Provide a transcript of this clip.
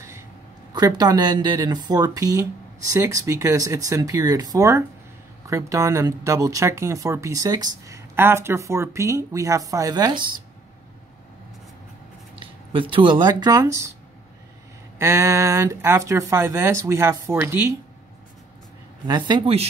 Krypton ended in 4p6 because it's in period 4. Krypton, I'm double checking, 4p6. After 4p, we have 5s with 2 electrons. And after 5s, we have 4d. And I think we